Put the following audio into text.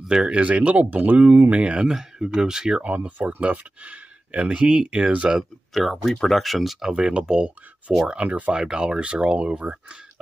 There is a little blue man who goes here on the forklift, and he is, there are reproductions available for under $5. They're all over.